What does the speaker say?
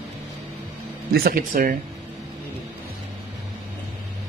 Di sakit, sir.